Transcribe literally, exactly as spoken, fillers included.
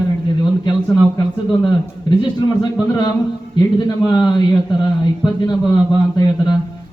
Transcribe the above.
ನಡೀತಿದೆ. ಒಂದು ಕೆಲಸ, ನಾವು ಕೆಲಸದ ಒಂದು ರಿಜಿಸ್ಟರ್ ಮಾಡ್ಸಕ್ ಬಂದ್ರ ಎಂಟು ದಿನ ಮಾ- ಹೇಳ್ತಾರ, ಇಪ್ಪತ್ತು ದಿನ ಬಾ ಬಾ ಅಂತ ಹೇಳ್ತಾರ.